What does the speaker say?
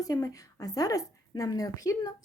А зараз нам необхідно.